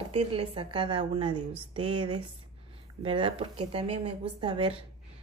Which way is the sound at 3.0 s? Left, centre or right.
Centre.